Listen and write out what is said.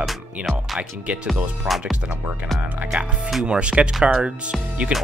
You know, I can get to those projects that I'm working on. I got a few more sketch cards. You can